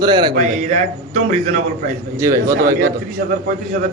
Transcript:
টাকা রাখবেন ভাই? এটা একদম রিজনেবল প্রাইস ভাই। জি ভাই, কত ভাই, কত? 30,000 35,000।